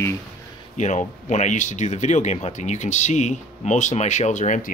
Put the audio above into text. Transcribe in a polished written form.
You know, when I used to do the video game hunting, you can see most of my shelves are empty.